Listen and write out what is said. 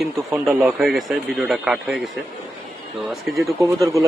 কিন্তু ফোনটা লক হয়ে গেছে, ভিডিওটা কাট হয়ে গেছে। তো আজকে যেহেতু কবুতরগুলো